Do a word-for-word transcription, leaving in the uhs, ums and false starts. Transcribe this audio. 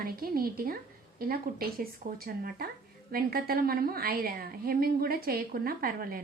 మనకి నీట్గా ఇలా కుట్టేసేసుకోవచ్చు అనమాట. వెనకతల మనము I hemming కూడా చేయకున్నా పర్వాలేదు.